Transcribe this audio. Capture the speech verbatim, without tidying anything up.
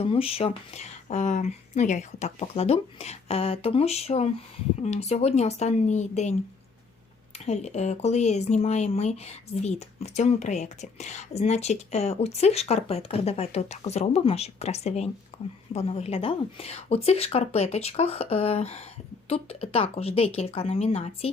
Тому що, ну, я їх отак покладу, тому що сьогодні останній день, коли знімаємо ми звіт в цьому проєкті. Значить, у цих шкарпетках, давайте отак зробимо, щоб красивенько воно виглядало. У цих шкарпеточках тут також декілька номінацій.